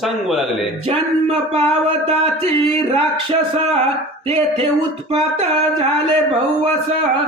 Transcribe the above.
सांगू लागले. जन्म पावताची राक्षस, तेथे उत्पात झाले भौवस.